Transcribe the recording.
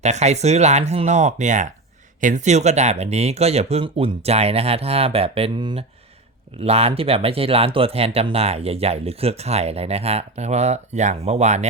แต่ใครซื้อร้านข้างนอกเนี่ย เห็นซีลกระดาษแบบนี้ก็อย่าเพิ่งอุ่นใจนะฮะ ถ้าแบบเป็น ร้านที่แบบไม่ใช่ร้านตัวแทนจำหน่ายใหญ่ ๆ หรือเครือข่ายอะไรนะฮะเพราะว่าอย่างเมื่อวานเนี้ย